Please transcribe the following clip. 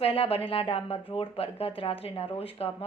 પહેલા બનેલા ડામર રોડ પર ગત રાત્રિના રોજ.